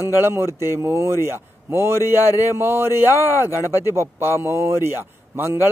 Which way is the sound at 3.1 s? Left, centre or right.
Left.